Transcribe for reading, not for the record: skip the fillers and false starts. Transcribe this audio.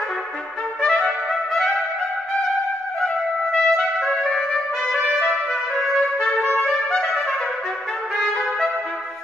(no speech)